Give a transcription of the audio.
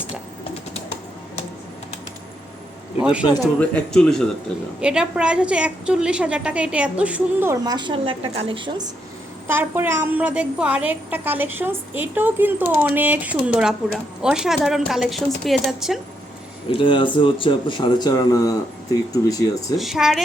এটার প্রাইসটা পড়বে 41,000 টাকা। এটা প্রাইস হচ্ছে 41,000 টাকা। এটা এত সুন্দর মাশাআল্লাহ একটা কালেকশনস। তারপরে আমরা দেখব আরেকটা কালেকশনস, এটাও কিন্তু অনেক সুন্দর আপুরা, অসাধারণ কালেকশনস পেয়ে যাচ্ছেন। এটা আছে হচ্ছে আপনার 4.5 আনা থেকে একটু বেশি আছে। সাড়ে